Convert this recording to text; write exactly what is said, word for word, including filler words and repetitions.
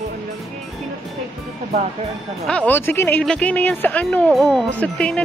Ang lamig. Pinasatay ko sa butter. Ang sarap. Ah, oh, sige na, ilagay na yan sa ano, oh. Sa na.